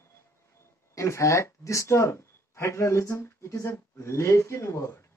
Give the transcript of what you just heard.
In fact, this term federalism, it is a Latin word.